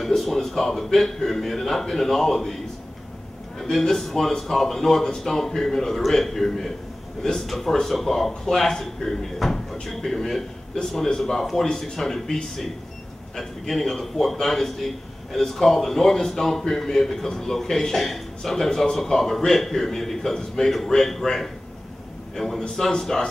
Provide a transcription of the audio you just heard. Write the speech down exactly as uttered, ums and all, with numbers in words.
This one is called the Bent Pyramid, and I've been in all of these. And then this is one that's called the Northern Stone Pyramid or the Red Pyramid. And this is the first so-called classic pyramid, or true pyramid. This one is about forty-six hundred B C, at the beginning of the fourth dynasty. And it's called the Northern Stone Pyramid because of the location, sometimes also called the Red Pyramid because it's made of red granite. And when the sun starts